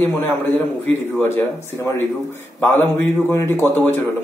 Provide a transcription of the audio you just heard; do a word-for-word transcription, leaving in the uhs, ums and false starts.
মনে হয় আমরা যারা মুভি রিভিউয়ার, যারা সিনেমার review, Bangla movie review community কত বছর হলো?